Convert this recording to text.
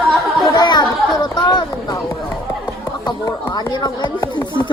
그래야 밑으로 떨어진다고요. 아까 뭘 아니라고 했는데.